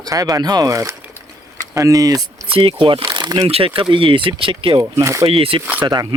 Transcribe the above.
ขายบ้านเฮาก็อันนี้ 4 ขวด 1 เชคกับอีก 20 เชเกลนะครับ ก็ 20 สตางค์